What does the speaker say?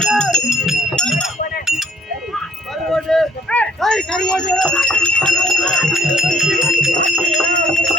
கருவாடு. ஏய், கருவாடு.